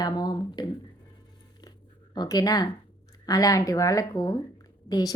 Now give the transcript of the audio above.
వ్యామోహం ఉంటుంది. ఓకేనా? అలాంటి వాళ్లకు దేశ.